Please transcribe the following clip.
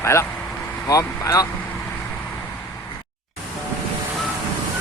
ไปแล้ว พร้อม ไปแล้ว